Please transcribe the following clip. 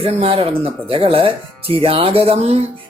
പുരുഷന്മാരടങ്ങുന്ന പ്രജകള് ചിരാഗതം.